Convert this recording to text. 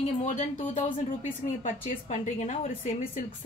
நீங்கள் மோர் தென் 2000 ருபீஸ்க்கு நீங்கள் பர்ச்சேஸ் பண்ணுறீங்கன்னா ஒரு செமி சில்க்.